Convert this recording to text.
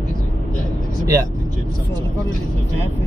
Yeah. So they got it in the